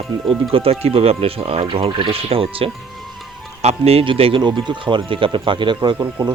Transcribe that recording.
আপনার অভিজ্ঞতা কীভাবে আপনি গ্রহণ করবেন সেটা হচ্ছে, আপনি যদি একজন অভিজ্ঞ খামারি থেকে আপনি পাখিটা ক্রয় করেন, কোনো